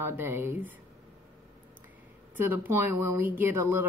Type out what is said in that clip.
Nowadays. To the point when we get a little